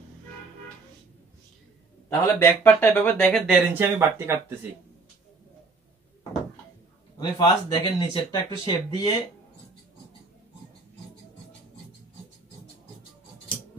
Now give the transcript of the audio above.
তাহলে ব্যাক পার্টটা এভাবে দেখেন 1.5 ইঞ্চি আমি বাড়তি কাটতেছি। আমি ফার্স্ট দেখেন নিচেরটা একটু শেপ দিয়ে।